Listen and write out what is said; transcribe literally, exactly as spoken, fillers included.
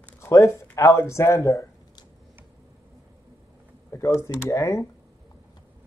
Cliff Alexander. That goes to Yang.